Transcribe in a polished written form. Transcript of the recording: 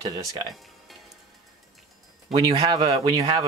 To this guy. When you have a